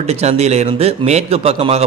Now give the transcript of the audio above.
சந்தியிலிருந்து மேற்கு பக்கமாக.